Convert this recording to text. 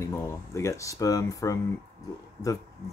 Anymore. They get sperm from the